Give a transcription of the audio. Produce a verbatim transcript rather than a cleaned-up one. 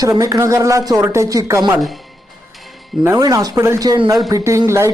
श्रमिकनगरला चोरट्याची कमाल. नवीन हॉस्पिटलचे नळ फिटिंग, लाईट.